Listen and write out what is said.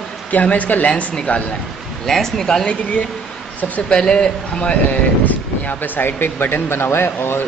कि हमें इसका लेंस निकालना है। लेंस निकालने के लिए सबसे पहले हम यहाँ पे साइड पे एक बटन बना हुआ है और।